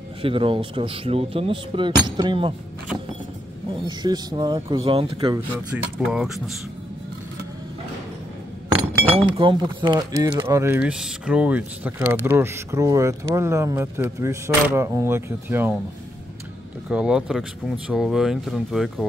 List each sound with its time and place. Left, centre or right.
0.2 s speech: right
3.8 s speech: centre
5.9 s speech: centre
9.1 s speech: right
16.9 s speech: centre